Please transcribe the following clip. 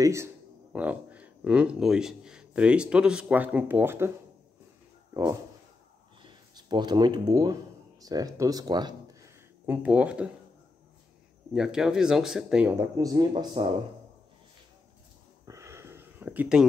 Ó, 1, 2, 3, todos os quartos com porta, ó. As portas muito boas, certo? Todos os quartos com porta. E aqui é a visão que você tem, ó, da cozinha para a sala. Aqui tem